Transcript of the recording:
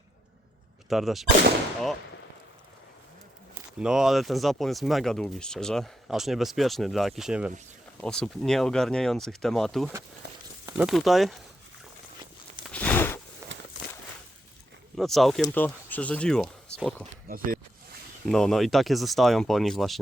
Petarda się. O! No, ale ten zapłon jest mega długi, szczerze. Aż niebezpieczny dla jakichś, nie wiem, osób nieogarniających tematu. No tutaj. No całkiem to przerzedziło. Spoko. No i takie zostają po nich właśnie.